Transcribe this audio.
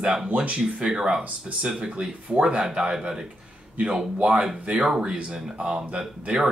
That once you figure out specifically for that diabetic, why their reason that they're